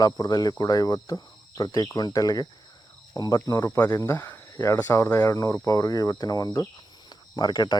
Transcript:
ಚಿಕ್ಕಬಳ್ಳಾಪುರದಲ್ಲಿ ಕೂಡ ಇವತ್ತು ಪ್ರತಿ ಕ್ವಿಂಟಲ್ಗೆ 900 ರೂಪಾಯಿಂದ 2200 ರೂಪಾಯಿವರೆಗೆ ಇವತ್ತಿನ ಒಂದು ಮಾರ್ಕೆಟ್.